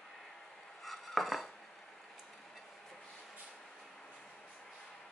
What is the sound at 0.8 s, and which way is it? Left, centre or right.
Dishes, centre.